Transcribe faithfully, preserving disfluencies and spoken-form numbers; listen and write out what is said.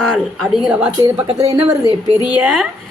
அப்படிங்கிற வார்த்தையின் பக்கத்தில் என்ன வருது? பெரிய.